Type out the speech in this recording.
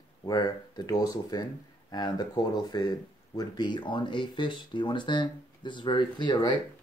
where the dorsal fin and the caudal fin would be on a fish. Do you understand? This is very clear, right?